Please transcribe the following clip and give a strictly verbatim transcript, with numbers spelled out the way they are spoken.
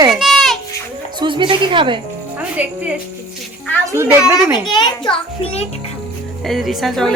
সুস্মিতা কি খাবে? আমি দেখতে যাচ্ছি। শুধু দেখবে তুমি? চকলেট খাবো। এই রিশান চকলেট।